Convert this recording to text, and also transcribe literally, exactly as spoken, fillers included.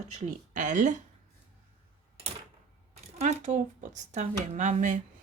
Czyli L. A tu w podstawie mamy.